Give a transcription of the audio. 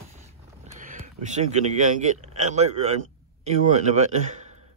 We're soon going to go and get our motorhome. You all right in the back there?